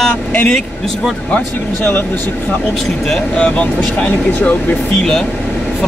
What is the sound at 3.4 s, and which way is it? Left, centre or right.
Speech, centre.